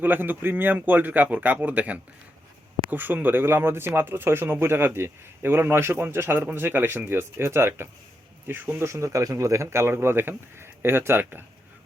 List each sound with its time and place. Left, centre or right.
0.0 s speech: right